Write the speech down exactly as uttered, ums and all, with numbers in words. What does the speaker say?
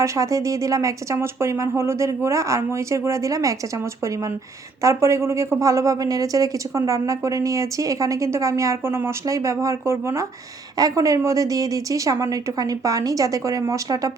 আর সাথে দিয়ে দিলাম এক চা চামচ পরিমাণ হলুদের গুঁড়া আর মরিচের গুঁড়া দিলাম এক চা চামচ পরিমাণ। তারপর এগুলোকে খুব ভালোভাবে নেড়েচেড়ে কিছুক্ষণ রান্না করে নিয়েছি। এখানে কিন্তু আমি আর কোনো মশলাই ব্যবহার করব না। এখন এর মধ্যে দিয়ে দিচ্ছি সামান্য একটুখানি পানি, যাতে করে মশলাটা।